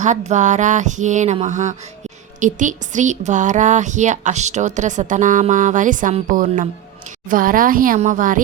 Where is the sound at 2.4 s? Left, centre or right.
Right.